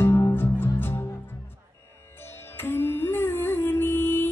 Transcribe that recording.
కన్నా.